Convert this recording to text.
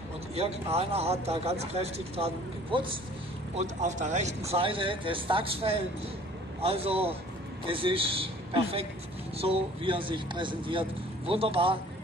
Und irgendeiner hat da ganz kräftig dran geputzt. Und auf der rechten Seite das Dachsfell. Also es ist perfekt, so wie er sich präsentiert. Wunderbar.